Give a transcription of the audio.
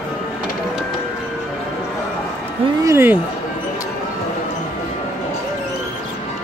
What are you eating?